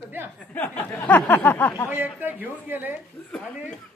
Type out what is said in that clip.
द्या. मग एकदा घेऊन गेले आणि.